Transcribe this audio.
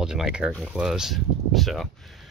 Holds my curtain closed. So.